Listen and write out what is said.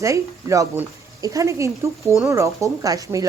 লবণ। এখানে কিন্তু কোনো রকম কাশ্মীর।